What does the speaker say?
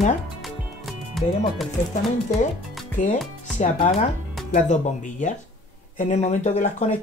Veremos perfectamente que se apagan las dos bombillas. En el momento que las conectamos,